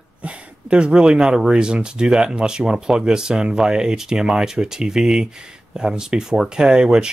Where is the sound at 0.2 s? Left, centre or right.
Right.